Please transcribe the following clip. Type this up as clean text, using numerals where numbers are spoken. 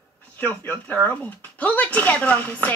I still feel terrible. Pull it together, Uncle Sam.